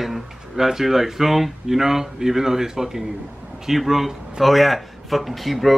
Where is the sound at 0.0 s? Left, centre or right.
Centre.